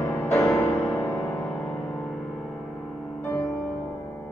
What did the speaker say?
(no speech)